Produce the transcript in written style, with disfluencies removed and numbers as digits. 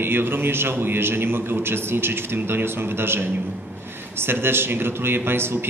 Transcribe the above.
I ogromnie żałuję, że nie mogę uczestniczyć w tym doniosłym wydarzeniu. Serdecznie gratuluję Państwu.